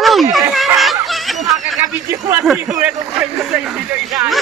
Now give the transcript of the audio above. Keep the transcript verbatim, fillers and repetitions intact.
Makakabidyo mo.